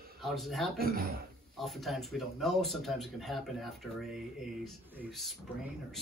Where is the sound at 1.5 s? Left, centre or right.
Centre.